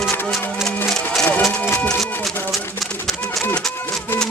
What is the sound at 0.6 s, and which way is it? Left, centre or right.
Music, centre.